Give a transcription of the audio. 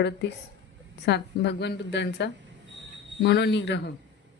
38.7. भगवान बुद्धांचा मनोनिग्रह.